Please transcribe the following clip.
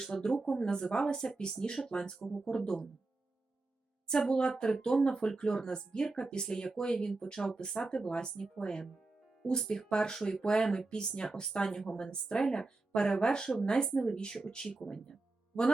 Друком, називалася «Пісні шотландського кордону». Це була тритомна фольклорна збірка, після якої він почав писати власні поеми. Успіх першої поеми «Пісня останнього менестреля» перевершив найсміливіші очікування. Вона